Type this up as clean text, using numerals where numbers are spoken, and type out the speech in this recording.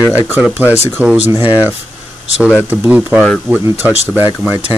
I cut a plastic hose in half so that the blue part wouldn't touch the back of my tank.